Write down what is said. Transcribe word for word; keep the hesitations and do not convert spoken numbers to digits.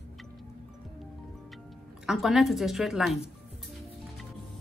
And connect with a straight line.